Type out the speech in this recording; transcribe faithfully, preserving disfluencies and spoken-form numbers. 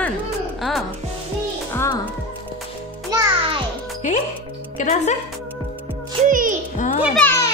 অঁ অঁ Nine. এই কেইটা আছে? Three. অঁ।